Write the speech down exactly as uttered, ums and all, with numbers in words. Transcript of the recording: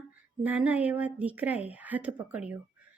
નાના એવા દીકરાએ હાથ પકડ્યો.